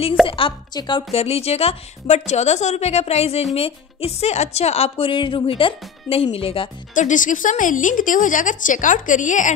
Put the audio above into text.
Link से आप checkout कर लीजिएगा। बट 1400 रुपये का प्राइस रेंज में इससे अच्छा आपको radiant room heater नहीं मिलेगा। तो डिस्क्रिप्शन में लिंक दिए हुए जाकर चेकआउट करिए।